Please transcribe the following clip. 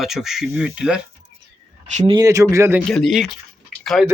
Çok şükür büyüttüler. Şimdi yine çok güzel denk geldi. İlk kaydı.